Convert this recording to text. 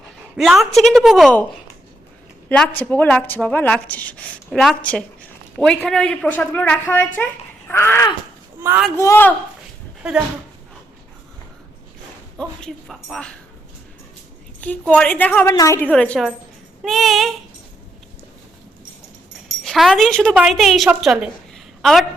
লাগছে কিন্তু পোগো, লাগছে পোগো, লাগছে বাবা, লাগছে লাগছে। ওইখানে ওই যে প্রসাদগুলো রাখা হয়েছে। মা গো, দেখো, ওরে বাবা কি করে দেখো, আবার নাইটি ধরেছে আবার। নে, সারাদিন শুধু বাড়িতে এই সব চলে আবার।